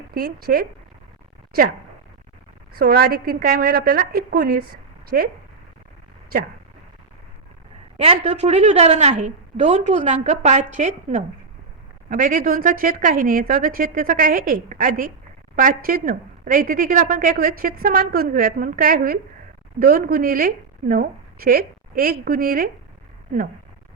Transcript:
3 छेद 4. 16 अधिक 3 काय मिळेल आपल्याला? 19 छेद 4. यानंतर पुढील उदाहरण आहे 2.5 छेद 9. आता इथे 2चा छेद काही नाही, याचा अर्थ छेद त्याचा काय आहे? 1 अधिक 5 छेद 9. आता इथे देखील आपण काय करूयात? छेद समान करून घेऊयात. म्हणून काय होईल? 2 गुणिले 9 छेद 1 गुणिले 9.